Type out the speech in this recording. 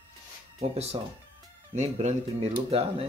Bom, pessoal, lembrando em primeiro lugar, né?